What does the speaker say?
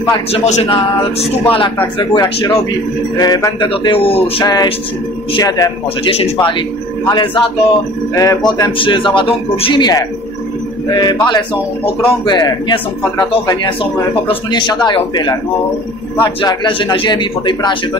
Fakt, że może na 100 balach tak z reguły jak się robi, będę do tyłu 6, 7, może 10 bali, ale za to potem przy załadunku w zimie bale są okrągłe, nie są kwadratowe, nie są, po prostu nie siadają tyle. No, fakt, że jak leży na ziemi po tej prasie, to